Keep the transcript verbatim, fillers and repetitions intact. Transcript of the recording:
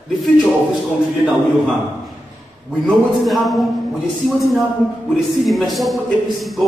The future of this country dey na we hand. We know wetin dey happen, we dey see wetin dey happen, we dey see the mess up wey A P C.